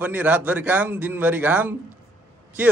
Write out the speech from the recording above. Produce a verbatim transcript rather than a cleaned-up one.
पनि रातभरि काम, दिनभरि घाम। के?